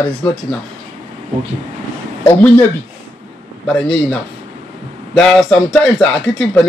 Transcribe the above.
It's not enough. Ɔmo nya bi, but ɛnyɛ enough. There are sometimes a akete mpanin.